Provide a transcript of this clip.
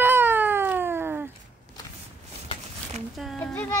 짠.